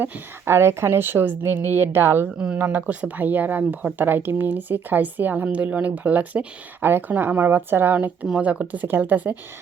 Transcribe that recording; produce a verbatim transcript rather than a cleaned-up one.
আর এখানে সজনে নিয়ে ডাল রান্না করছে ভাইয়া, আর আমি ভর্তার আইটেম নিয়ে নিছি, খাইছি, আলহামদুলিল্লাহ অনেক ভালো লাগছে। আর এখন আমার বাচ্চারা অনেক মজা করতেছে, খেলতেছে।